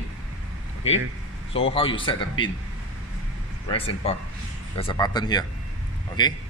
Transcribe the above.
Okay, so how you set the pin? Very simple. There's a button here. Okay.